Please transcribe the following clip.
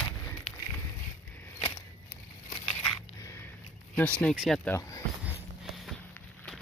No snakes yet, though.